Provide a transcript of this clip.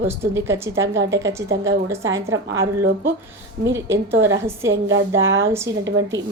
వస్తుంది. ఖచ్చితంగా అంటే ఖచ్చితంగా కూడా సాయంత్రం 6 లోపు మీరు ఎంతో రహస్యంగా దాచినటువంటి.